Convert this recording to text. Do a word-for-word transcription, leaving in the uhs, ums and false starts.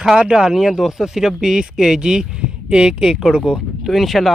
खाद डालनी है दोस्तों सिर्फ बीस के जी एक एकड़ को, तो इंशाल्लाह।